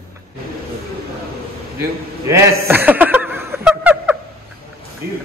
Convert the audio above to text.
Yes.